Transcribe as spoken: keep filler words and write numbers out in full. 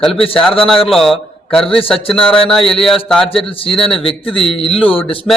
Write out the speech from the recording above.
కలిపి శారదానగర్లో curry Satyanarayana alias తాడిచెట్ల scene అనే వ్యక్తిది ఇల్లు డిస్మే.